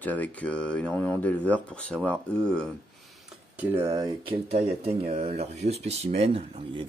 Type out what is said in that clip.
Avec énormément d'éleveurs pour savoir eux quelle taille atteignent leurs vieux spécimens. Donc, il est